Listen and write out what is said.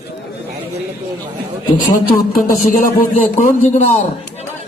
प्रेक्षकांची उत्कंठा शिगेला पोहोचले. कोण जिंकणार?